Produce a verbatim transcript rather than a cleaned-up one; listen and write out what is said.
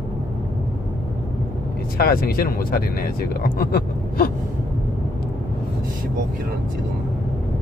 이 차가 정신을 못 차리네요, 지금. 십오 킬로미터는 찍으면.